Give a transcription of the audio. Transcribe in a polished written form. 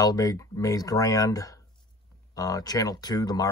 Maze Grand, Channel 2, the